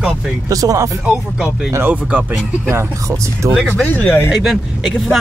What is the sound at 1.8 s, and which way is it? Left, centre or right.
Speech, right.